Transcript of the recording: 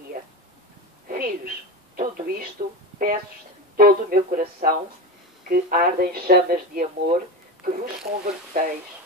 Filhos, tudo isto peço de todo o meu coração, que arde em chamas de amor, que vos converteis.